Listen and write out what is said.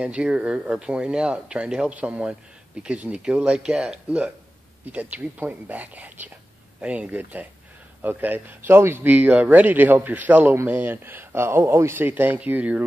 Here are pointing out, trying to help someone, because when you go like that, look, you got three pointing back at you. That ain't a good thing. Okay? So always be ready to help your fellow man. Always say thank you to your